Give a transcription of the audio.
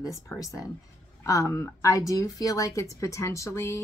This person. I do feel like it's potentially